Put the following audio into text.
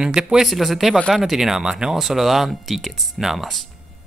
Después los step acá no tienen nada más, ¿no? Solo dan tickets, nada más.